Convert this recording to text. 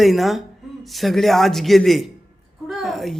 ना सगळे आज गेले. कुठं?